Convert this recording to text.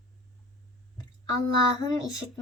Allah'ın işitme.